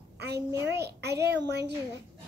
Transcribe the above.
I'm married. I don't want to.